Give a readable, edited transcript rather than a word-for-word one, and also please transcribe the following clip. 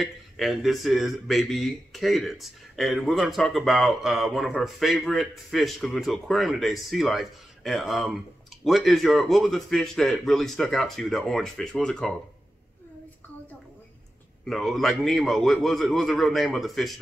And this is baby Cadence. And we're going to talk about one of her favorite fish, because we went to aquarium today, Sea Life. And what was the fish that really stuck out to you, the orange fish? What was it called? It was called the orange. No, like Nemo. What was the real name of the fish?